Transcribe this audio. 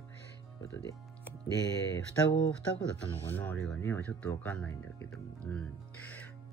ということで。で、双子だったのかな、あれがね、ちょっとわかんないんだけども。うん。